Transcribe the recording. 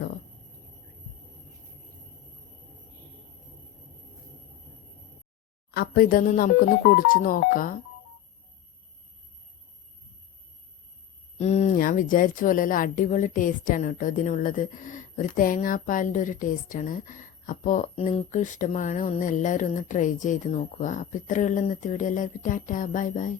അപ്പോൾ ഇതൊന്ന് നമുക്കൊന്ന് കുടിച്ച് നോക്കാം. ഞാൻ വിചാരിച്ച പോലെയല്ല, അടിപൊളി ടേസ്റ്റാണ് കേട്ടോ ഇതിനുള്ളത്. ഒരു തേങ്ങാപ്പാലിന്റെ ഒരു ടേസ്റ്റാണ്. അപ്പോൾ നിങ്ങൾക്ക് ഇഷ്ടമാണ് ഒന്ന് എല്ലാവരും ഒന്ന് ട്രൈ ചെയ്ത് നോക്കുക. അപ്പോൾ ഇത്രയുള്ള ഇന്നത്തെ വീഡിയോ. എല്ലാവർക്കും ടാറ്റാ, ബൈ ബൈ.